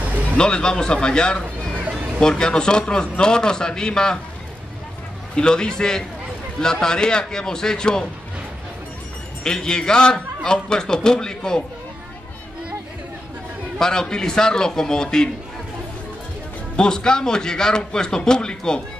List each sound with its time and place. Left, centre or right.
0.4 s a man's voice: centre
1.7 s a sound: right
2.1 s a man's voice: centre
5.3 s a man's voice: centre
9.4 s a man's voice: centre
13.7 s a man's voice: centre
16.7 s a man's voice: centre